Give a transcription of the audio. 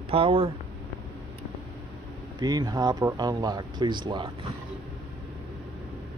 Power. Bean hopper unlocked. Please lock.